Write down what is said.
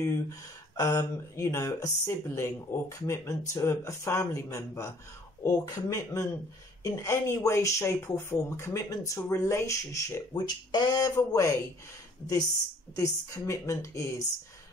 You know, a sibling, or commitment to a family member, or commitment in any way, shape or form, a commitment to a relationship, whichever way this commitment is.